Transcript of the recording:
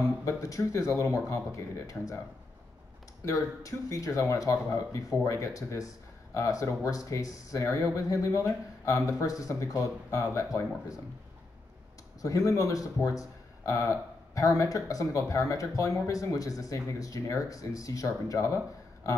But the truth is a little more complicated, it turns out. There are two features I want to talk about before I get to this sort of worst case scenario with Hindley-Milner. The first is something called let polymorphism. So Hindley-Milner supports something called parametric polymorphism, which is the same thing as generics in C# and Java.